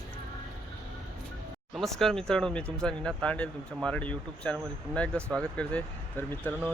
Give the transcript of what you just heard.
नमस्कार मित्रांनो, मी तुमचा निनाद तांडेल तुमच्या मराठी यूट्यूब चॅनलमध्ये पुन्हा एकदा स्वागत करते. तर मित्रांनो,